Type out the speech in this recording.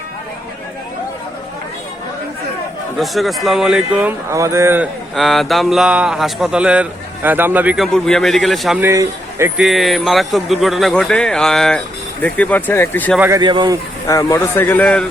দর্শক আসসালামু আলাইকুম। আমাদের দামলা হাসপাতালের দামলা বিক্রমপুর ভূঁইয়া মেডিকেলের সামনেই একটি মারাত্মক দুর্ঘটনা ঘটে। দেখতে পাচ্ছেন একটি সেবা গাড়ি এবং মোটরসাইকেলের।